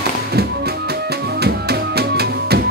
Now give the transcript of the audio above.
(no speech)